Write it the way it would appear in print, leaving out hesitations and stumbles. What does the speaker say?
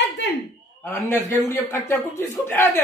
اذن. راه الناس قالوا لي بقى تاكل تيسكت الأذان.